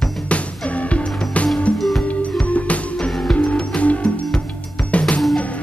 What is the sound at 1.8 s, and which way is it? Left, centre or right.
Music, centre.